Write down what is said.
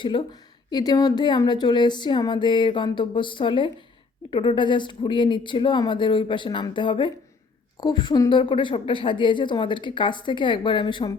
ছিল। ইতিমধ্যেই আমরা চলে এসেছি আমাদের গন্তব্যস্থলে। টোটোটা জাস্ট ঘুরিয়ে নিচ্ছিল, আমাদের ওই পাশে নামতে হবে। খুব সুন্দর করে সবটা সাজিয়েছে। তোমাদেরকে কাছ থেকে একবার আমি।